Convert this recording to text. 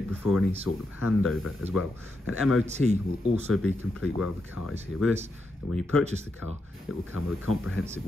Before any sort of handover as well. An MOT will also be complete while the car is here with us, and when you purchase the car, it will come with a comprehensive